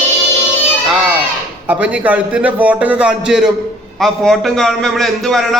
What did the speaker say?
അപ്പൊ ഇനി കഴുത്തിന്റെ ഫോട്ടോ ഒക്കെ കാണിച്ചു തരും. ആ ഫോട്ടോ കാണുമ്പോ നമ്മൾ എന്ത് പറയണം?